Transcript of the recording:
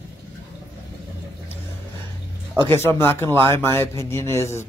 Okay, so I'm not gonna lie, my opinion is